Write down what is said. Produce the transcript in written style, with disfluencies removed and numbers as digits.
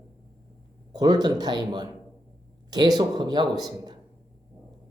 골든타임을 계속 허비하고 있습니다.